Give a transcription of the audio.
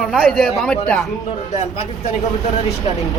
না, এই যে বামেরটা। সুন্দর দেন, পাকিস্তানি কবুতরের স্টার্টিং।